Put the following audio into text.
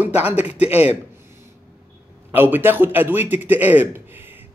انت عندك اكتئاب أو بتاخد أدوية اكتئاب.